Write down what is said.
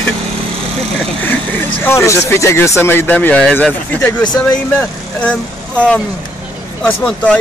És a fityegő szemeiddel mi a helyzet? A fityegő szemeimmel azt mondta.